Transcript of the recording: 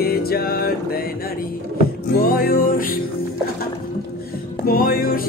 যার দেয় নারী। বয়স বয়স।